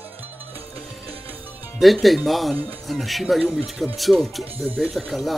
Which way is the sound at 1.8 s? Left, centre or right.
Centre.